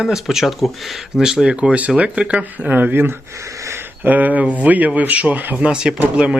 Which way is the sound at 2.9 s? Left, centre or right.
Right.